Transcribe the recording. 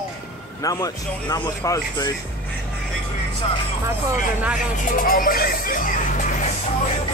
Not much closet space. My clothes are not gonna fit.